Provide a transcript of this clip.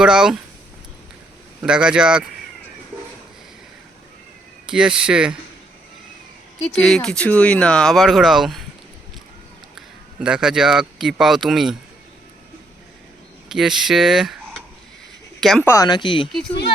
ঘোরাও, দেখা যাক কি এসছে। কি কিছুই না। আবার ঘোরাও, দেখা যাক কি পাও তুমি। কি এসছে? ক্যাম্পা নাকি? কিছুই।